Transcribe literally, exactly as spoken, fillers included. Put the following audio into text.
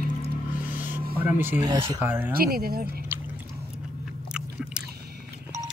और हम इसे ऐसे खा रहे हैं। चीनी दे थोड़ी।